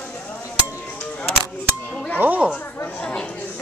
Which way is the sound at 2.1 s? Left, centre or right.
Right.